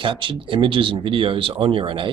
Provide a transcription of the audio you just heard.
Captured images and videos on your N8.